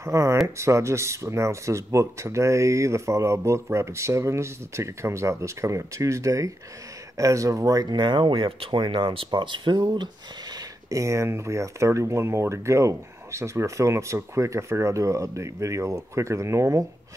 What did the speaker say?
Alright, so I just announced this book today, the $5 book, Rapid Sevens. The ticket comes out this coming up Tuesday. As of right now, we have 29 spots filled, and we have 31 more to go. Since we were filling up so quick, I figured I'd do an update video a little quicker than normal.